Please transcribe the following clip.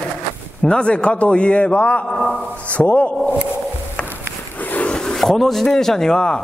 なぜかといえば、そう、この自転車には。